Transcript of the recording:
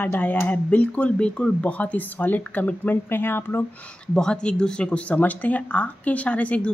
आया है। बिल्कुल बिल्कुल बहुत ही सॉलिड कमिटमेंट में हैं आप लोग, बहुत ही एक दूसरे को समझते हैं, आँख के इशारे से एक।